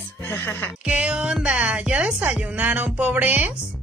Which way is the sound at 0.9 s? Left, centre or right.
Right.